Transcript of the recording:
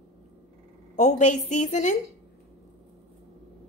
Old Bay seasoning.